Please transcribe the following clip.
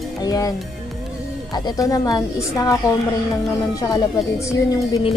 Ayan. At ito naman is naka-comring lang naman siya, kalapatids. Yun yung binili.